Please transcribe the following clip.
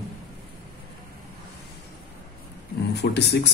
46.